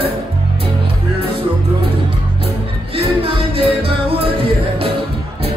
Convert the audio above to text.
In my neighborhood, yeah.